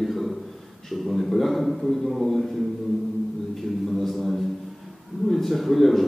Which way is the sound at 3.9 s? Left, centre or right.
Centre.